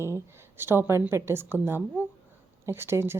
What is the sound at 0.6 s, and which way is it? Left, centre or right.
A woman's voice, right.